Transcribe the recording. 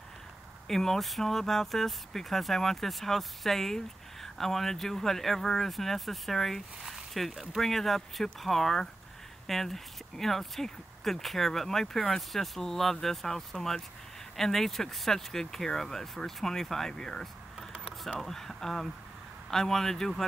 Emotional about this because I want this house saved. I want to do whatever is necessary to bring it up to par and, you know, take good care of it. My parents just loved this house so much, and they took such good care of it for 25 years. So I want to do what